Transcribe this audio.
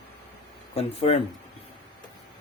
Confirm.